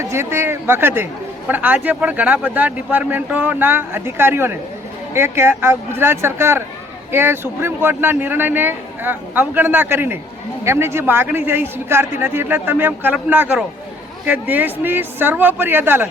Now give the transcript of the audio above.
જે તે વખતે પણ આજે પણ ઘણા બધા ડિપાર્ટમેન્ટોના અધિકારીઓને એ કે આ ગુજરાત સરકાર એ સુપ્રીમ કોર્ટના નિર્ણયને અવગણના કરીને એમની જે માગણી છે એ સ્વીકારતી નથી. એટલે તમે એમ કલ્પના કરો કે દેશની સર્વોપરી અદાલત.